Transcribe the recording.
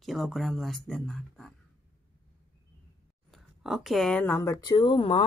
Kilogram less than Nathan. Okay, number 2, Mom.